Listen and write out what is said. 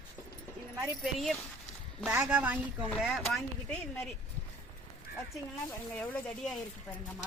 இந்த மாதிரி பெரிய பேக்காக வாங்கிக்கோங்க. வாங்கிக்கிட்டு இது மாதிரி வச்சிங்கன்னா பாருங்கள் எவ்வளோ தடியாக இருக்குது பாருங்கள்.